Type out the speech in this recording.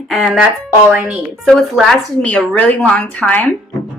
And that's all I need. So it's lasted me a really long time.